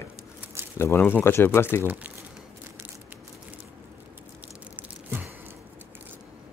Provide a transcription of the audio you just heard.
Le ponemos un cacho de plástico.